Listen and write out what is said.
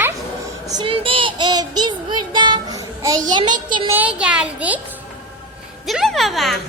Şimdi biz burada yemek yemeye geldik. Değil mi baba?